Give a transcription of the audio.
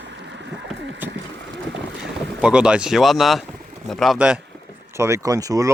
Pogoda jest dzisiaj ładna, naprawdę. Człowiek kończy urlop.